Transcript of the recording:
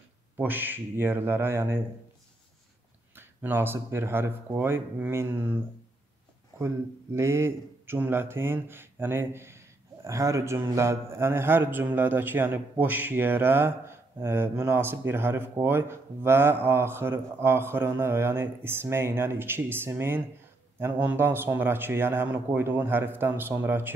Boş yerlərə, yəni münasib bir hərf qoy. Min kulli cümlətin, yəni hər cümlədəki, yəni boş yerə münasib bir hərf qoy və axırını, yəni ismeyn, yəni iki ismin, yəni ondan sonrakı, yəni həmin qoyduğun hərfdən sonrakı.